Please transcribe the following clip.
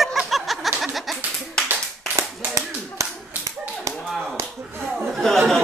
Wow.